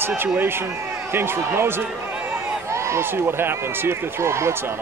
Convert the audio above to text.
Situation. Kingsford knows it. We'll see what happens. See if they throw a blitz on